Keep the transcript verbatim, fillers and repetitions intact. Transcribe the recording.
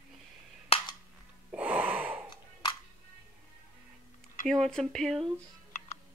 You want some pills?